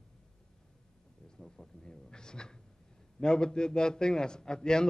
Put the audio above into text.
There's no fucking heroes. No, but the thing is, at the end.